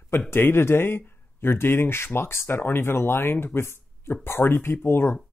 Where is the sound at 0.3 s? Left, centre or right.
Left.